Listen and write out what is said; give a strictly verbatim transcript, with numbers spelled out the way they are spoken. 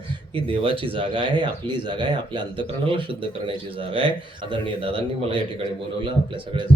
ही देवाची जागा आहे, आपली जागा आहे, आपल्या अंतकरणाला शुद्ध करण्याची जागा आहे. आदरणीय दादांनी मला या ठिकाणी बोलवलं. आपल्या सगळ्या.